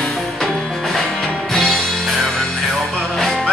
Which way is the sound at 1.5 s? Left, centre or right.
Centre.